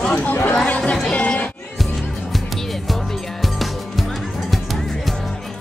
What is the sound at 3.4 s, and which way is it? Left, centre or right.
Music, centre.